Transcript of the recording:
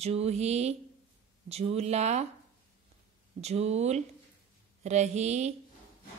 जूही झूला झूल रही।